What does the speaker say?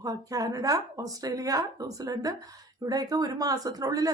Canada, Australia, New Zealand ഇവിടെയൊക്കെ ഒരു മാസത്തിനുള്ളിൽ.